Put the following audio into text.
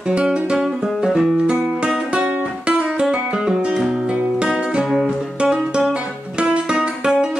(no speech)